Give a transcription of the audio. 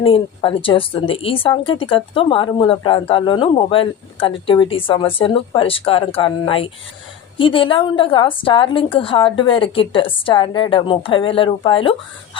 పనిచేస్తుంది. ఈ సాంకేతికతతో మారుమూల ప్రాంతాల్లోనూ మొబైల్ కనెక్టివిటీ సమస్యలు పరిష్కారం కానున్నాయి. ఇది ఇలా ఉండగా Starlink hardware kit standard 30,000 రూపాయలు.